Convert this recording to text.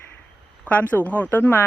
ความสูงของต้นไม้